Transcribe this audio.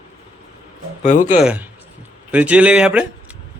પછી શું કહેવાય, પછી ચે લેવી આપણે?